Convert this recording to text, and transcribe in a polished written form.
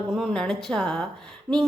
நினச்சா நீங்கள்.